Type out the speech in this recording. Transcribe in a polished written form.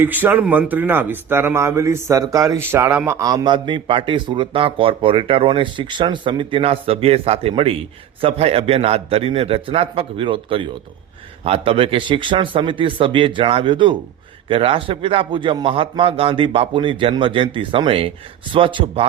શિક્ષણ મંત્રીના વિસ્તારમાં આવેલી સરકારી શાળામાં આમ આદમી પાર્ટી સુરતના કોર્પોરેટરો અને શિક્ષણ સમિતિના સભ્યએ સાથે મળી સફાઈ અભિયાન હાથ ધરીને રચનાત્મક વિરોધ કર્યો હતો. આ તબક્કે શિક્ષણ સમિતિ સભ્યે જણાવ્યું હતું કે રાષ્ટ્રપિતા પૂજ્ય મહાત્મા ગાંધી બાપુની જન્મજયંતિ સમયે સ્વચ્છ ભારત.